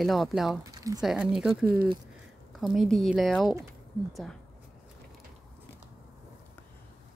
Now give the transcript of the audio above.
รอบแล้ว ใส่อันนี้ก็คือเขาไม่ดีแล้วนี่จ้ะ